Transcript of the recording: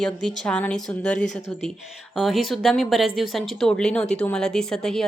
अगदी छान आणि सुंदर दिसत होती. ही सुद्धा मी बऱ्याच दिवसांची तोडली नव्हती, तुम्हाला दिसतही.